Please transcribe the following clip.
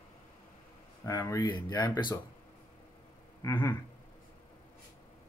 Ah, muy bien, ya empezó. Ujú.